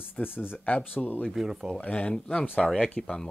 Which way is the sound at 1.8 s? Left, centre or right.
Left.